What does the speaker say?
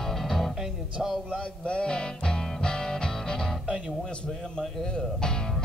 And you talk like that, and you whisper in my ear.